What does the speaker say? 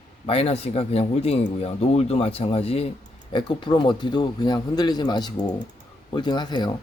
마이너스니까 그냥 홀딩이고요. 노을도 마찬가지, 에코프로머티도 그냥 흔들리지 마시고 홀딩 하세요.